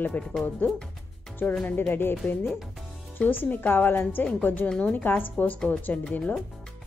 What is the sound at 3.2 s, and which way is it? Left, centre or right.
A woman's voice, left.